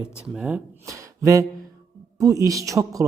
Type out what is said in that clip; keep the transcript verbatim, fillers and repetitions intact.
Etme ve bu iş çok kolay.